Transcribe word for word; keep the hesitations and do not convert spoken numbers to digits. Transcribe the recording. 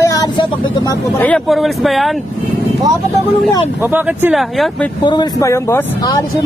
Kaya alis yan pag may tumapo. Ayan, four wheels ba yan? O, apat na gulong yan. O bakit sila? Yan, may four wheels ba yan, boss? Alis yung